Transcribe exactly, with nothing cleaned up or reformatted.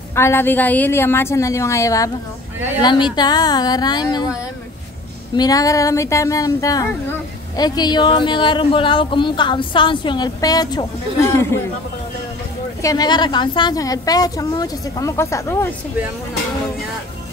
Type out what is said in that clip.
A la Abigail y a Macha no le iban a llevar. La mitad, agarrame. Mira, agarra la mitad, mira la mitad. Es que yo me agarro un volado como un cansancio en el pecho. Que me agarra cansancio en el pecho mucho, así como cosa dulce. Veamos una mangoneada.